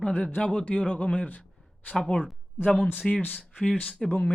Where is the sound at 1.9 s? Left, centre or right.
Left.